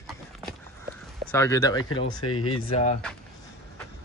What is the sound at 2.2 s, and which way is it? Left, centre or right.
Speech, left.